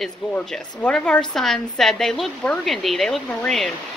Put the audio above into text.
Is gorgeous. One of our sons said they look burgundy, they look maroon.